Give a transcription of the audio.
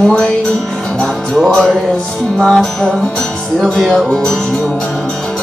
Wayne, like Doris, Martha, Sylvia, or June.